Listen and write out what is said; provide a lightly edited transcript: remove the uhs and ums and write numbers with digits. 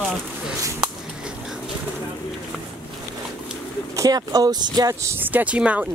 Camp O Sketchy Mountain.